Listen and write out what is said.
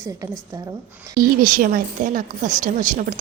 Return ఇస్తారు. ఈ విషయం అయితే నాకు ఫస్ట్ టైం వచ్చినప్పుడు.